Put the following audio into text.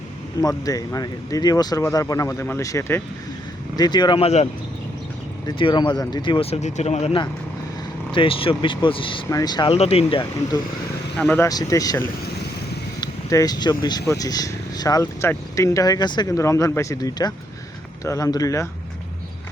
মধ্যে, মানে দ্বিতীয় বছর পদার্পণ আমাদের মালয়েশিয়াতে, দ্বিতীয় রমাজান, দ্বিতীয় রমাজান, দ্বিতীয় বছর দ্বিতীয় রমাজান না, 23, 24, 25, মানে সাল তো তিনটা, কিন্তু আমরা তো আসছি 23 সালে। 23, 24, 25 সাল চার তিনটা হয়ে গেছে, কিন্তু রমজান পাইছি দুইটা। তো আলহামদুলিল্লাহ।